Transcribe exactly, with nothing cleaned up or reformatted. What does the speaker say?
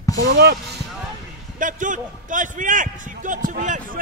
Follow up. No, George, guys, react. You've got to react.